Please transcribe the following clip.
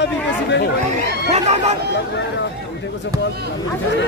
BKC फेरि पनि उठेको छ बल।